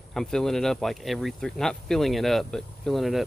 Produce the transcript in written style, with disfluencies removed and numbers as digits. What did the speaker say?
I'm filling it up like every three, not filling it up, but filling it up.